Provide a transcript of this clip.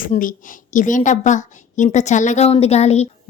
ఇదేంటబ్బా ఇంత చల్లగా ఉంది గాలి.